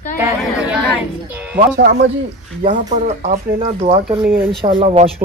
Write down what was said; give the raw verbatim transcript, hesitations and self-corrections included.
अच्छा अम्मा जी, यहाँ पर आपने ना दुआ करनी है, इंशाल्लाह वॉशरूम।